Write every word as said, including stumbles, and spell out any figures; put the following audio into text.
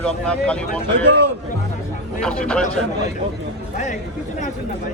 রংনাথ কালী মন্দিরে উপস্থিত হয়েছেন।